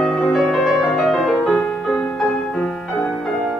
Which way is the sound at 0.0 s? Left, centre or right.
Centre.